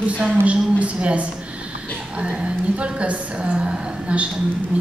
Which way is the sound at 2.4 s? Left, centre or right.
Right.